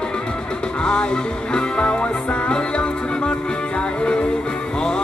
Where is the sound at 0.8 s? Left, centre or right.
Left.